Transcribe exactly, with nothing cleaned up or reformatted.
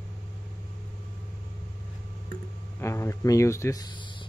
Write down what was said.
Uh, let me use this.